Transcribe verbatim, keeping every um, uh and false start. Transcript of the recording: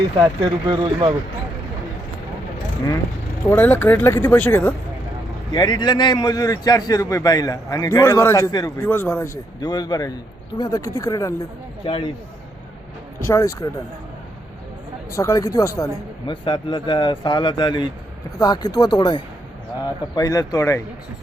सातशे रुपये रोज मागू हम्म? तोडायला क्रेटला किती पैसे घेतात? कॅरेटला नाही, मजुरी चारशे रुपये बाईला आणि गाड्याला दिवसभराचे? सातशे रुपये. दिवसभराचे? दिवसभराची. तुम्ही आता किती क्रेट आणले? चाळीस. चाळीस क्रेट आणले. सकाळी किती वाजता आले? मग सातला चा- सहाला चालू आहे. आता हा कितवा तोडा आहे? हा आता पहिलाच तोडा आहे.